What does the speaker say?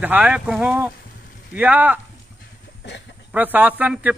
विधायक हों या प्रशासन के।